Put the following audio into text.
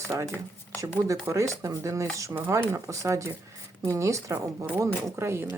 Посаді? Чи буде корисним Денис Шмигаль на посаді міністра оборони України?